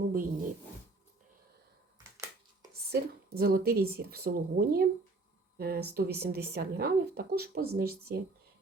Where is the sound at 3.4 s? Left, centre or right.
Right.